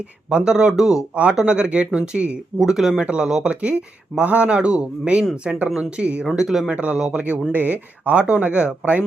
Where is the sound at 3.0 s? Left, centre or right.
Right.